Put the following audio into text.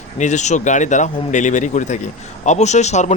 নিজস্ব গাড়ি দ্বারা হোম ডেলিভারি করে থাকি। অবশ্যই।